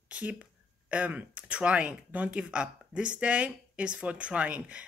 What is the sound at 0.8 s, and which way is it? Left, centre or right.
A woman's voice, right.